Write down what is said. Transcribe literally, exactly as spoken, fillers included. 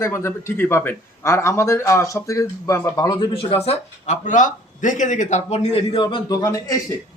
দেখবেন যে ঠিকই পাবেন। আর আমাদের সব থেকে ভালো যে বিষয়টা আছে, আপনারা দেখে দেখে তারপর নিয়ে নিতে পারবেন দোকানে এসে।